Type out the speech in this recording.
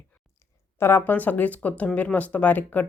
तर आपण सगळीच कोथिंबीर मस्त बारीक कट.